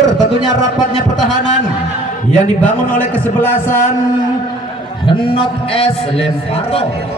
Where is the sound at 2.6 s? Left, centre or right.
Centre.